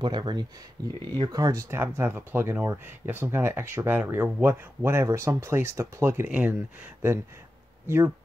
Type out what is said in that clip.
Whatever, and your car just happens to have a plug-in, or you have some kind of extra battery, or whatever, some place to plug it in, then you're